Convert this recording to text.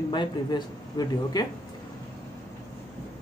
In my previous video. Okay.